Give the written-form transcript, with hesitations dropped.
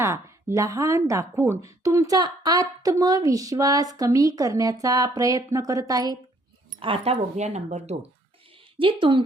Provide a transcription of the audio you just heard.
लहान दाखवून तुमचा आत्मविश्वास कमी करण्याचा प्रयत्न करत आहेत. आता बघूया नंबर 2, जे.